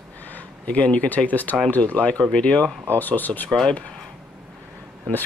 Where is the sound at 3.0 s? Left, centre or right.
Left.